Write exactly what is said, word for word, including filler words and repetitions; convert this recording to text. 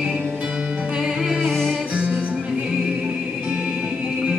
This is me.